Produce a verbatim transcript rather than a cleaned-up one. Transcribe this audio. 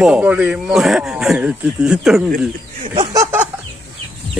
Lima. Iki dihitung iki.